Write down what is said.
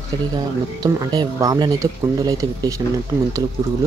ఇక మొత్తం అంటే వాములను అయితే కుండలు అయితే పెట్టేసినాం అన్నట్టు, ముంతలు పురుగులు.